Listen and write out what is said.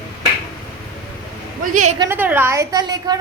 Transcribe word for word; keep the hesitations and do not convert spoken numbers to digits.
বলছি এখানে তো রায়তা লেখা।